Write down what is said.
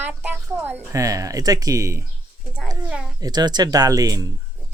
ফল। হ্যাঁ, এটা কি? জানি না। এটা হচ্ছে ডালিম।